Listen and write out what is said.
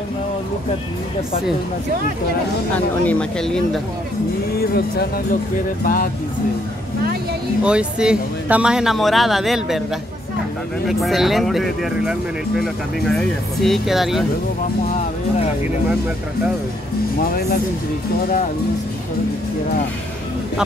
Nuevo look de parte de una suscriptora anónima, qué linda. Y Roxana lo quiere más, dice. Hoy sí, está más enamorada de él, ¿verdad? Excelente. De arreglarme el pelo también a ella. Sí, quedaría. Luego vamos a ver a la tiene más maltratado. Vamos a ver la suscriptora, alguna suscriptora que quiera.